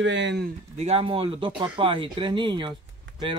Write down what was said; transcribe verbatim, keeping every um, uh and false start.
Viven, digamos, los dos papás y tres niños, pero